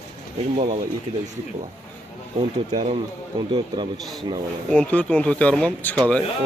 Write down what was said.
Lekin bolalar 2'da 3'lük bular. 14,5, 14 рабочий bo'ladi. 14, 14,5 ham chiqadi.